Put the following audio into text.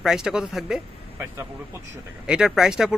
প্রাইসটা কত থাকবে? প্রাইসটা পড়বে 2500 টাকা। এটার প্রাইসটা।